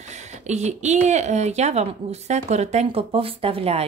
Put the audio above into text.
І я вам усе коротенько повставляю.